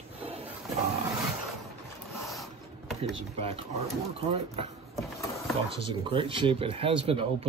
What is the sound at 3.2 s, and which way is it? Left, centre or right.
Speech, centre.